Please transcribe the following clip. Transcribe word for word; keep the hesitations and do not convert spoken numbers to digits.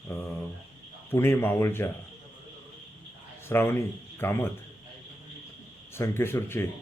Pune मावळच्या Shravani Kamat, संकेश्वरचे.